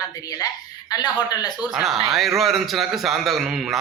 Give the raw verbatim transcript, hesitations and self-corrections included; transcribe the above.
தெரியல. நல்ல ஹோட்டல்ல சோறு சாப்பிட்டா ஆனா ஆயிரம் ரூபா இருந்துச்சுனாக்க சாந்தா.